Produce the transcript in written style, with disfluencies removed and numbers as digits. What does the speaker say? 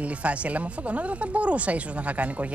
φάση, αλλά με αυτόν τον άντρα θα μπορούσα ίσως να είχα κάνει οικογένεια.